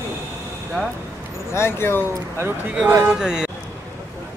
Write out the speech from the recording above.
Thank you. अरे ठीक है भाई, वो चाहिए।